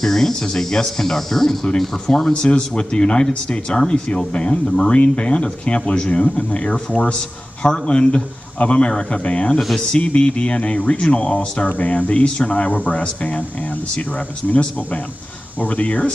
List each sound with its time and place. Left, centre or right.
0.0 s speech: centre
2.3 s speech: left
15.6 s speech: left